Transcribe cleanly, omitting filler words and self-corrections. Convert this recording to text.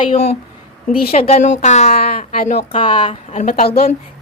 Hindi siya ganun ka, ano ba tawag doon?